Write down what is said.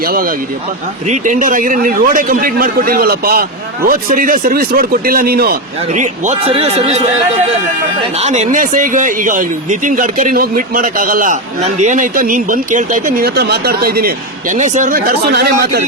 ಯಾವಾಗ ಆಗಿದೆಯಪ್ಪ? ರೀಟೆಂಡರ್ ಆಗಿದ್ರೆ ನೀನ್ ರೋಡೇ ಕಂಪ್ಲೀಟ್ ಮಾಡ್ಕೊಟ್ಟಿಲ್ವಲ್ಲಪ್ಪ. ರೋಡ್ ಸರಿ ಇದೆ, ಸರ್ವಿಸ್ ರೋಡ್ ಕೊಟ್ಟಿಲ್ಲ ನೀನು. ಹೋದ್ ಸರಿ ಸರ್ವಿಸ್. ನಾನು NSI ಈಗ ನಿತಿನ್ ಗಡ್ಕರಿನ ಹೋಗಿ ಮೀಟ್ ಮಾಡಕ್ ಆಗಲ್ಲ. ನಂದು ಏನಾಯ್ತೋ ನೀನ್ ಬಂದ್ ಕೇಳ್ತಾ ಇದ್ದೆ, ನಿನ್ ಹತ್ರ ಮಾತಾಡ್ತಾ ಇದ್ದೀನಿ. NS ಅವ್ರನ್ನ ಕರ್ಸು, ನಾನೇ ಮಾತಾಡ್ತೀನಿ.